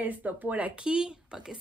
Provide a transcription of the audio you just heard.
Esto por aquí, para que